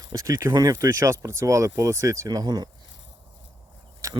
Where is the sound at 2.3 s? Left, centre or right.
Right.